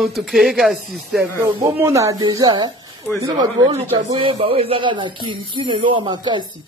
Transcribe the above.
Tocréer kaka système. Donc bomona déjà, bino bato boluka boyeba oyo eza kaka na Kini. Kini eloko makasi.